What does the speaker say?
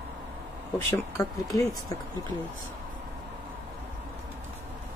В общем, как приклеится, так и приклеится.